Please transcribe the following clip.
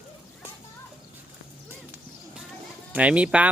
ไหนมีปลา